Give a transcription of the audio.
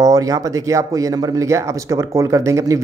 और यहाँ पर देखिए आपको ये नंबर मिल गया, आप इसके ऊपर कॉल कर देंगे अपनी।